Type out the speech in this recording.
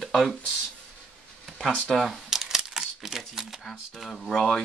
Oats, pasta, spaghetti, pasta, rice.